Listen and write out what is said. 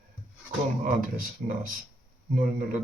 COM адрес в нас 001.